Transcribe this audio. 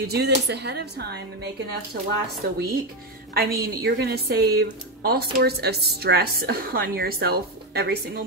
You do this ahead of time and make enough to last a week. I mean, you're gonna save all sorts of stress on yourself every single